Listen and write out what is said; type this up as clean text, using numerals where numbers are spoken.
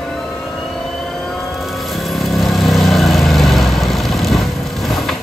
(no speech)